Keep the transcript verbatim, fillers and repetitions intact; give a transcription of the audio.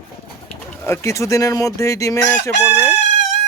কিছুদিনের মধ্যেই ডিমে এসে পড়বে।